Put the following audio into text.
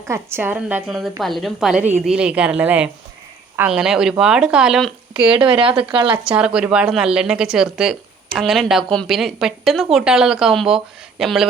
അച്ചാറുണ്ടാക്കുന്നത് പലരും പല രീതിയിലേക്കാരല്ലേ അല്ലേ? അങ്ങനെ ഒരുപാട് കാലം കേട് വരാതൊക്കെയുള്ള അച്ചാറൊക്കെ ഒരുപാട് നല്ലെണ്ണയൊക്കെ ചേർത്ത് അങ്ങനെ ഉണ്ടാക്കും. പിന്നെ പെട്ടെന്ന് കൂട്ടാനുള്ളതൊക്കെ ആകുമ്പോൾ നമ്മൾ.